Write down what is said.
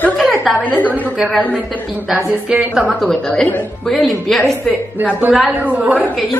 Creo que el betabel es lo único que realmente pinta, así es que toma tu betabel. Voy a limpiar este natural rubor que hice.